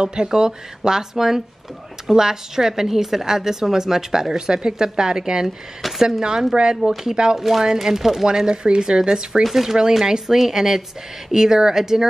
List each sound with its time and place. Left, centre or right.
0.0 s a woman's voice: right
5.8 s speech: centre
6.5 s speech: right
6.8 s speech: centre
7.1 s a woman's voice: centre
8.5 s speech: right
9.4 s a woman's voice: centre